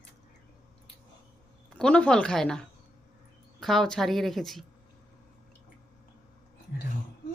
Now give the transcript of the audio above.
কোনো ফল খায় না। খাও, ছাড়িয়ে রেখেছি। এটা খাও।